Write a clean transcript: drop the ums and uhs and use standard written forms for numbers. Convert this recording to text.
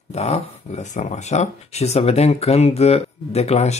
Da, lăsăm așa și să vedem când declanșează.